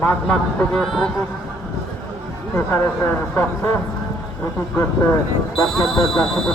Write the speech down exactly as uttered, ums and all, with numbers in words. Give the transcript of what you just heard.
মাঝ মাঠ থেকে free kick SRS এর পক্ষে। ফ্রি কিক করছে দশ নম্বর জার্সি।